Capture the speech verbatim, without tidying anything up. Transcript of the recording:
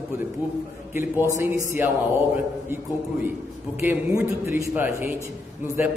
Poder Público, que ele possa iniciar uma obra e concluir, porque é muito triste para a gente nos deparar.